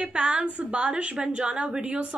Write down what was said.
Fans बारिश बन जाना वीडियो।